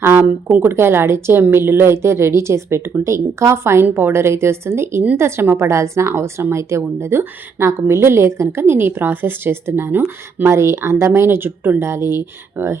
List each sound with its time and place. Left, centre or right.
0.0 s a woman's voice: right